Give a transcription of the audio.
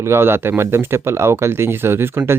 फुलगाव जात आहे. मध्यम स्टेपल आवकाली 337 क्विंटल.